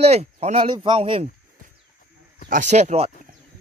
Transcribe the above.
Finally found him. A set rod.